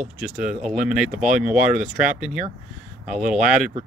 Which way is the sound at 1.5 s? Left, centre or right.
Right.